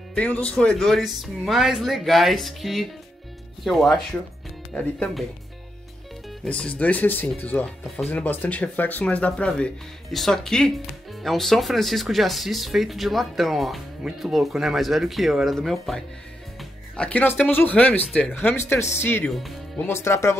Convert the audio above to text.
Tem um dos roedores mais legais que eu acho ali também. Nesses dois recintos, ó. Tá fazendo bastante reflexo, mas dá pra ver. Isso aqui é um São Francisco de Assis feito de latão, ó. Muito louco, né? Mais velho que eu, era do meu pai. Aqui nós temos o hamster, hamster sírio. Vou mostrar pra